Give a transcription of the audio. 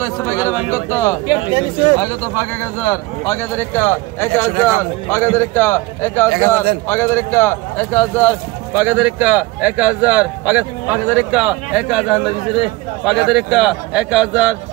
পাইকারি দাম কত? আগে তো 5000, 5000 একটা, 1000, 5000 একটা, 1000, 5000 একটা, 1000, 5000 একটা, 1000, 5000 একটা, 1000, 5000 একটা, 1000।